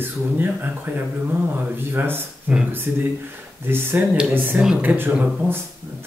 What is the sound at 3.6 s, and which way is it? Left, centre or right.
A man's voice, right.